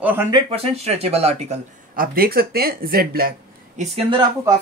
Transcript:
और 100% stretchable article. आप देख सकते हैं जेड ब्लैक। इसके अंदर आपको काफी